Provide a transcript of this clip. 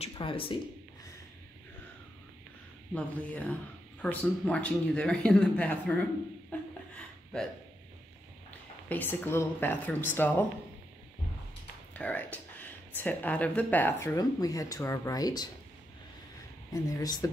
Your privacy. Lovely person watching you there in the bathroom. But basic little bathroom stall. All right, let's head out of the bathroom. We head to our right, and there's the